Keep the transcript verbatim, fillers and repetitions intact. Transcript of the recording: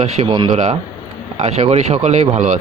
বন্ধুরা, আশা করি সকলেই ভালো আছেন।